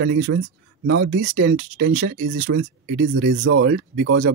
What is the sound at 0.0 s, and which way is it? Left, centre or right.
Speech, right.